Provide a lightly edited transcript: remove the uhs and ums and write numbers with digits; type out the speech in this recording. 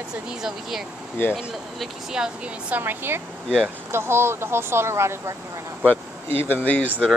To these over here. Yeah. And look, you see how it's giving some right here? Yeah. The whole solar rod is working right now. But even these that are